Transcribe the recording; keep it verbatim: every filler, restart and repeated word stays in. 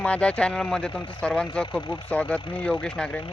माझ्या चॅनलमध्ये तुमचं सर्वांचं खूप खूप स्वागत. मी योगेश नागरे.